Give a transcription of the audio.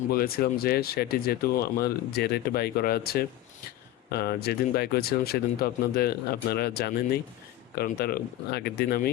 বলেছিলাম যে সেটি যেহেতু আমার যে রেটে বাই করা আছে, যেদিন বাই করেছিলাম সেদিন তো আপনারা জানেনই, কারণ তার আগের দিন আমি।